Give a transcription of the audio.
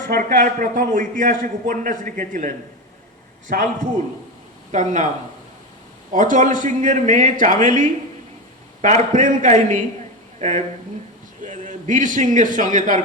সরকার প্রথম ঐতিহাসিক উপন্যাস লিখেছিলেন, শালফুল তার নাম। অচল সিংহের মেয়ে চামেলি, তার প্রেম কাহিনী, বীর সিংহের সঙ্গে তার।